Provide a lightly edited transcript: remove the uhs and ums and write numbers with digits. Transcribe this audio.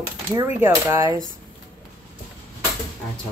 Here we go, guys.